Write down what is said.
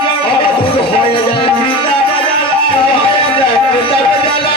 দূর হয়ে যায় ত্রিতাপ জ্বালা। হয়ে যায় ত্রিতাপ জ্বালা।